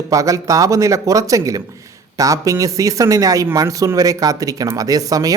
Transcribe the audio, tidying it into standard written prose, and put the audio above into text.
പകൽ താപനില കുറച്ചെങ്കിലും ടാപ്പിംഗ് സീസണിനായി മൺസൂൺ വരെ കാത്തിരിക്കണം. അതേസമയം.